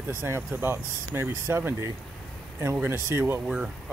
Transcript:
This thing up to about maybe 70, and we're going to see what we're